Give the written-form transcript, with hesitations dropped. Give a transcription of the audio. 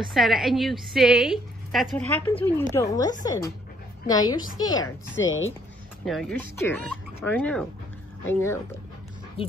Setta, and you see, that's what happens when you don't listen. Now you're scared, see? Now you're scared. I know, but you